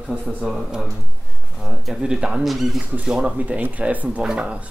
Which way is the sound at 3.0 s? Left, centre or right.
Centre.